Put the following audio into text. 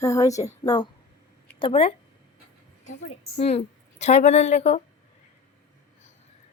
হ্যাঁ, হয়েছে, নাও। তারপরে? তারপরে। 6 বানান লেখো।